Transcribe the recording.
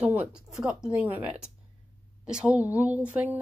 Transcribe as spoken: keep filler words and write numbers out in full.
Don't forgot the name of it. This whole rule thing.